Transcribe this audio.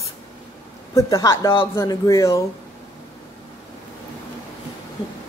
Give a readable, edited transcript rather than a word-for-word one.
Put the hot dogs on the grill.